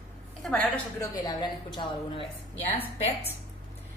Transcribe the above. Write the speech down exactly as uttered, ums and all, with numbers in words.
Esta palabra yo creo que la habrán escuchado alguna vez. Yes, pet.